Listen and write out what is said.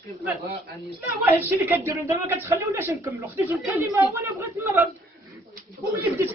لا، هو هادشي اللي كديروا دابا، ما كتخليوناش نكملوا. خديتوا الكلمة وأنا بغيت نرد، وملي بديت.